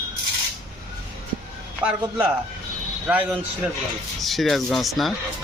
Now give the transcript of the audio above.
পারগোদলা, রায়গঞ্জ, সিরাজগঞ্জ। সিরাজগঞ্জ না?